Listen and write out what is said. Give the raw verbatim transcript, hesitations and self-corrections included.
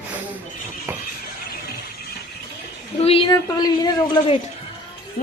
रूहीना पगली रोक लो गेट।